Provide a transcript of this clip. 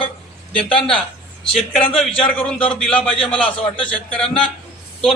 देताना शेतकऱ्यांचा विचार करून दर दिला पाहिजे, मला असं वाटतं. शेतकऱ्यांना.